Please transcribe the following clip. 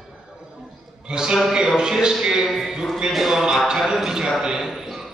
फसल के अवशेष के रूप में जो हम आच्छादन बिछाते हैं।